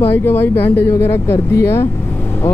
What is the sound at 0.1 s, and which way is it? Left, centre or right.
Speech, left.